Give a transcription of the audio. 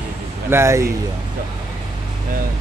Lah iya.